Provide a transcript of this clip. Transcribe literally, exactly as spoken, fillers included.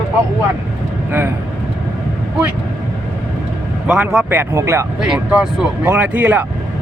พ่ออ้วน เออ อุ้ย บ่หันพอแปดหกแล้ว พระเอกต่อสวก หกนาทีแล้ว